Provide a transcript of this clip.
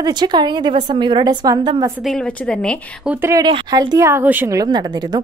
കഴിഞ്ഞ ദിവസം ഇവരുടെ സ്വന്തം വസതിയിൽ വെച്ച് തന്നെ ഉത്തരയുടെ ഹൽദി ആഘോഷങ്ങളും നടന്നിരുന്നു.